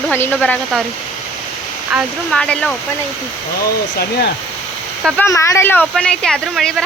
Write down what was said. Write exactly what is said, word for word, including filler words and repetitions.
ಹನಿನೂ ಬರಾಕತ್ತಾವ್ರಿ. ಆದ್ರೂ ಮಾಡೆಲ್ಲ ಓಪನ್ ಐತಿ. ಓ ಸಾನಿಯಾ. ಪಾಪ, ಮಾಡೆಲ್ಲ ಓಪನ್ ಐತಿ, ಆದ್ರೂ ಮಳಿ ಬರ.